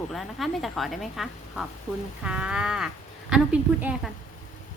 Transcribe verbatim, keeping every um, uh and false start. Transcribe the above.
กแล้วนะคะแม่จะขอได้ไหมคะ ขอบคุณค่ะอ่ะน้องปินพูดแอร์กัน